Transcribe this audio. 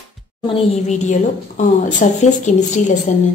మన ఈ వీడియోలో surface chemistry lesson.